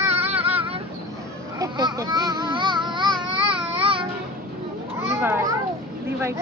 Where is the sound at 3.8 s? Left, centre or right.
Centre.